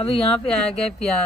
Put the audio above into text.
अभी यहाँ पे आ गया प्याज।